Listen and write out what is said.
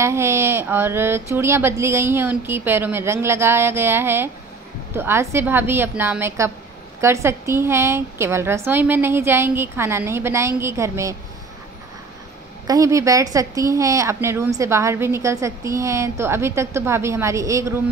है और चूड़ियाँ बदली गई हैं उनकी, पैरों में रंग लगाया गया है। तो आज से भाभी अपना मेकअप कर सकती हैं, केवल रसोई में नहीं जाएंगी, खाना नहीं बनाएंगी, घर में कहीं भी बैठ सकती हैं, अपने रूम से बाहर भी निकल सकती हैं। तो अभी तक तो भाभी हमारी एक रूम।